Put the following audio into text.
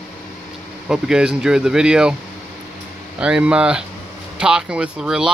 Hope you guys enjoyed the video. I'm talking with